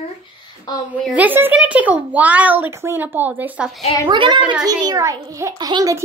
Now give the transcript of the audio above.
This is gonna take a while to clean up all this stuff. And we're gonna have a TV right, hang a